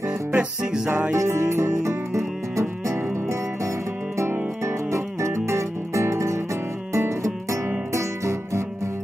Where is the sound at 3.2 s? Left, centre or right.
Right.